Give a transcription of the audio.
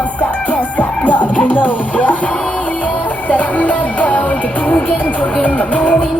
Stop, can't stop, no, you know, yeah. 다른 나도 결국엔 조금만.